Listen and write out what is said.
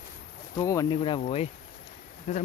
त्यो भन्ने कुरा भयो है। नत्र।